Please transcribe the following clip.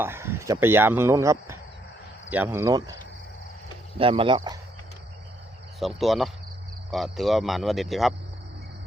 จะไปยามทางนู้นครับ ยามทางนู้น ได้มาแล้ว สองตัวเนาะ ก็ถือว่าหมานว่าเด็ดดีครับ